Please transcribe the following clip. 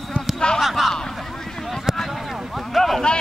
Brawo!